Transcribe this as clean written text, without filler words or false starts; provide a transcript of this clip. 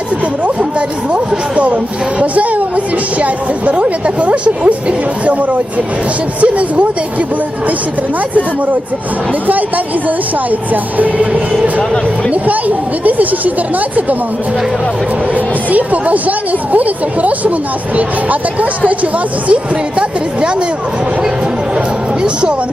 Роком та Різдвом Христовим. Бажаю вам усім щастя, здоров'я та хороших успіхів у цьому році. Щоб всі незгоди, які були у 2013 році, нехай там і залишаються. Нехай в 2014-му всі побажання збудуться в хорошому настрої. А також хочу вас всіх привітати різдвяною віншованкою.